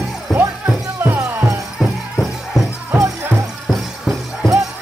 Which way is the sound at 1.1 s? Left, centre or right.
Right.